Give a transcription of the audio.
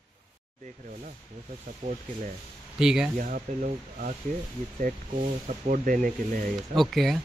देख रहे हो ना, वो सब सपोर्ट के लिए है। ठीक है। यहाँ पे लोग आके ये सेट को सपोर्ट देने के लिए है ये सब। ओके।